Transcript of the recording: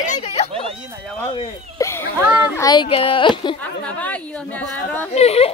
Ahí quedó. Hasta Váguido me agarró.